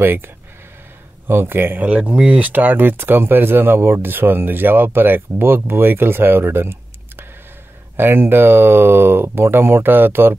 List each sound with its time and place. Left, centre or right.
0.0 s speech: right